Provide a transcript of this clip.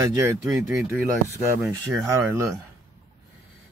Jared 333, like, subscribe, and share. How do I look?